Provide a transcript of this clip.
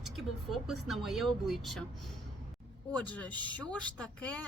Був фокус на моє обличчя. Отже, що ж таке